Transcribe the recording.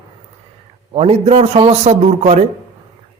অনিদ্রার সমস্যা দূর করে।